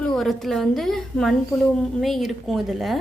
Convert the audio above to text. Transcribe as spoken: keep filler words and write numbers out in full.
உரத்தில் வந்து மண்புழுவுமே இருக்கும் இதில்.